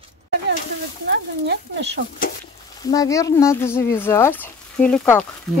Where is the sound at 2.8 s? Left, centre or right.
Centre.